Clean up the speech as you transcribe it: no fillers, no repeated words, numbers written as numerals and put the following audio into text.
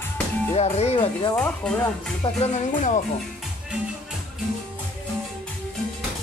Tirá arriba, tirá abajo, mirá. No estás tirando ninguna abajo.